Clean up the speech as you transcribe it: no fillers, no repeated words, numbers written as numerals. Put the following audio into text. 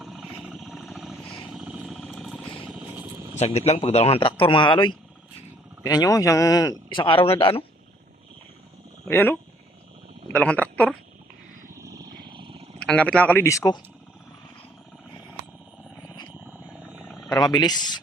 Saglit lang pagdalawang traktor mga kaloy. Tingnan nyo, isang araw na daan, oh. Ayan oh. Dalawang traktor. Ang gamit lang kaloy, disco. Para mabilis.